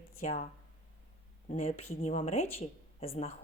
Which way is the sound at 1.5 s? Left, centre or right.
Left.